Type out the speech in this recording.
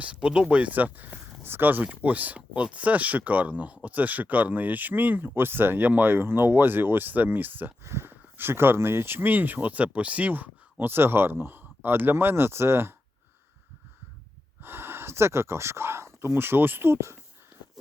Сподобається, скажуть, ось, оце шикарно, оце шикарний ячмінь, ось це, я маю на увазі ось це місце. Шикарний ячмінь, оце посів, оце гарно. А для мене це какашка. Тому що ось тут.